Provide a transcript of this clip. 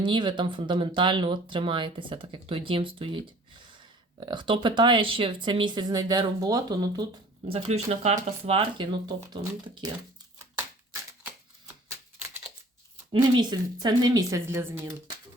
Ви там фундаментально от тримаєтеся, так як той дім стоїть. Хто питає, чи в цей місяць знайде роботу, ну тут заключна карта сварки, ну тобто, ну таке. Не місяць, це не місяць для змін.